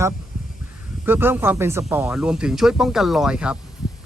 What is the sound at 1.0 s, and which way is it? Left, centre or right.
Speech, centre.